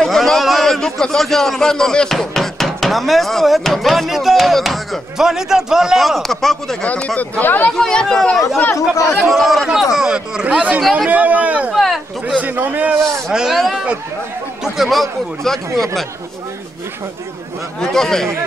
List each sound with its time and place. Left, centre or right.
0.0 s a man's voice: centre
6.8 s speech: centre
7.7 s speech: centre
8.7 s speech: left
9.2 s a man's voice: centre
10.8 s a man's voice: centre
11.1 s speech: centre
11.7 s a sound: centre
12.3 s speech: centre
13.3 s a man's voice: centre
17.7 s a man's voice: centre